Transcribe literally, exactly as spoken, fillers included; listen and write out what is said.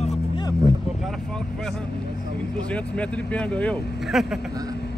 O cara fala que vai em duzentos metros, ele benga, eu.